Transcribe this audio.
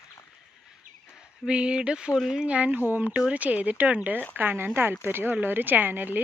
വീട് ഫുൾ ഞാൻ home tour ചെയ്തിട്ടുണ്ട്. കാണാൻ താല്പര്യമുള്ളവർ ചാനലിൽ.